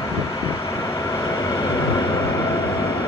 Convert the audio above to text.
(no speech)